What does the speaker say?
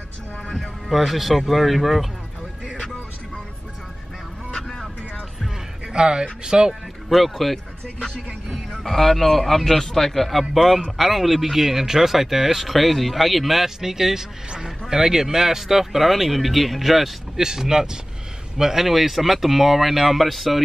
Why is it so blurry, bro? Alright, so real quick, I know I'm just like a bum. I don't really be getting dressed like that. It's crazy. I get mad sneakers and I get mad stuff, but I don't even be getting dressed. This is nuts. But anyways, I'm at the mall right now. I'm about to sell